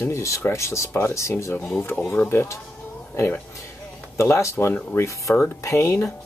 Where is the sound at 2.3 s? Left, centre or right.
Left.